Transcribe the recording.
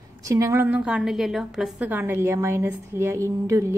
ചിഹ്നങ്ങളൊന്നും കാണില്ലല്ലോ, plus കാണില്ല, minus ഇല്ല, into ഇല്ല.